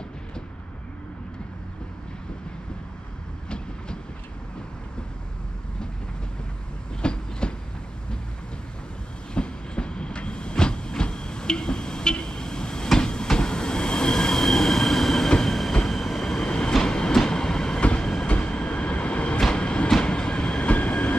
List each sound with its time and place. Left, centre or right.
3.4 s train: left
7.0 s train: left
9.3 s train: left; by 16.4 s centre
16.4 s train: left
17.1 s train: left
18.3 s train: left
19.5 s train: left
20.6 s train: left